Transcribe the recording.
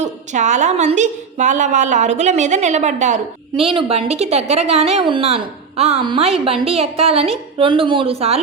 చాలామంది వాళ్ళ వాళ్ళ అరుగుల మీద నిలబడ్డారు. నేను బండికి దగ్గరగానే ఉన్నాను. ఆ అమ్మాయి బండి ఎక్కాలని 2-3 సార్లు.